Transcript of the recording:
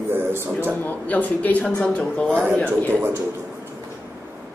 嘅守則。丘處機親身做到啊呢樣嘢。做到啊，做到。